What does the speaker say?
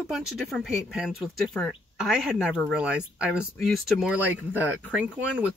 A bunch of different paint pens with different, I had never realized, I was used to more like the Krink one with